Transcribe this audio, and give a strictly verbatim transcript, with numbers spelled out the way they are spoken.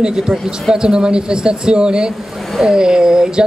Che partecipate a una manifestazione, eh, già.